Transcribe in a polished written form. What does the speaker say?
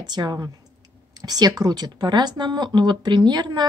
Все крутят по-разному, но вот примерно.